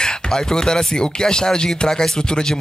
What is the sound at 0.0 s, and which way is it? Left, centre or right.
Speech, centre.